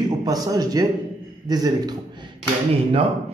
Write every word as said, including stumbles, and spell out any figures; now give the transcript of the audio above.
Au passage ديال des électrons. يعني هنا.